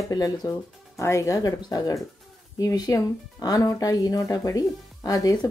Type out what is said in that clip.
పిల్లలతో హాయిగా గడపసాగాడు. ఈ విషయం ఆ నోటా ఈ నోటా పడి ఆ దేశ